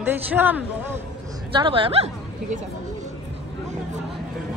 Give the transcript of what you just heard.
हिँड्दैछौँ। जाडो भयो आमा? ठिकै छ।